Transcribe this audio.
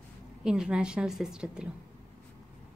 International സിസ്റ്റത്തിലും.